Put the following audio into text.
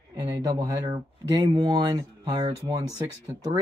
In a doubleheader. Game 1, Pirates won 6-3.